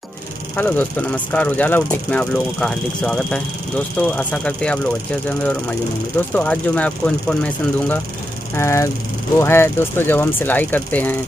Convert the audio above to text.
Hello दोस्तों, नमस्कार। उजाला boutique में आप लोगों का हार्दिक स्वागत है। दोस्तों आशा करते हैं आप लोग अच्छे से होंगे और मजे में होंगे। दोस्तों आज जो मैं आपको इन्फॉर्मेशन दूंगा वो है दोस्तों, जब हम सिलाई करते हैं।